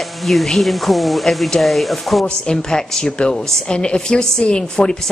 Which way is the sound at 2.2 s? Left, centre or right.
Centre.